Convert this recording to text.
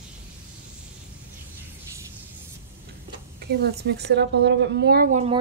Okay, let's mix it up a little bit more, one more